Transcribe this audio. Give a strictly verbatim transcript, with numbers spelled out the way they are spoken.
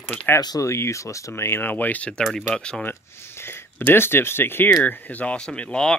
Was absolutely useless to me, and I wasted thirty bucks on it. But this dipstick here is awesome. It locks.